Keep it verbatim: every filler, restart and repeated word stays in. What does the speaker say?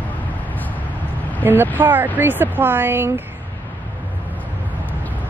In the park, resupplying.